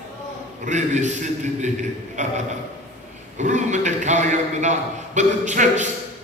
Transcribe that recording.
But the church.